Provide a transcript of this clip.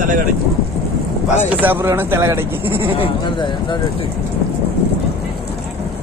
First சாப்பிடுறவனுக்கு தலை கிடைக்கும்.